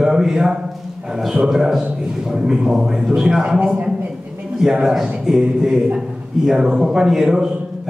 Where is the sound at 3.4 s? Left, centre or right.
Centre.